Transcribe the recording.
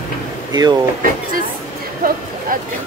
Ew. I just took a drink.